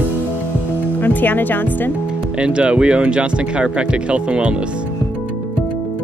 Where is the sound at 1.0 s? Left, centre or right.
Left.